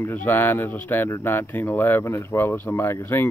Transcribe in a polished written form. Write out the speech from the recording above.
Design is a standard 1911, as well as the magazine.